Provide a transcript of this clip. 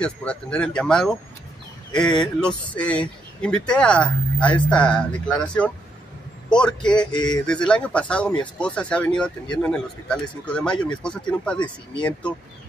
Por atender el llamado. Los invité a esta declaración porque desde el año pasado mi esposa se ha venido atendiendo en el Hospital de 5 de Mayo. Mi esposa tiene un padecimiento